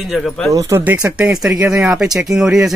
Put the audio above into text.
जगह पर। तो दोस्तों देख सकते हैं इस तरीके से यहाँ पे चेकिंग हो रही है।